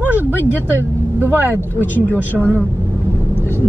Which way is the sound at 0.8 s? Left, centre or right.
Right.